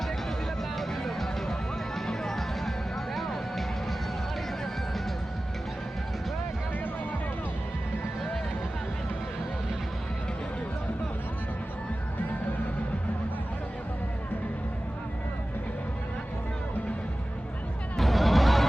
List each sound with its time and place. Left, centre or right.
0.8 s music: centre
17.9 s music: centre